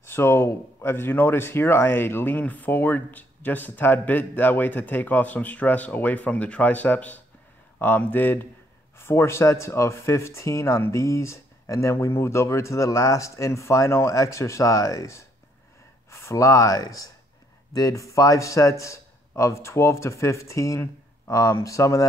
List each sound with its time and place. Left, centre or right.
0.0 s speech: left